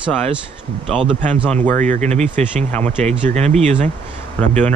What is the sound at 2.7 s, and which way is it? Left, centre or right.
Speech, centre.